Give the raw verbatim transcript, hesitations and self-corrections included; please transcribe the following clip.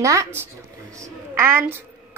That and.